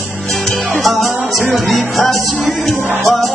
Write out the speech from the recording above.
Until he passed you by.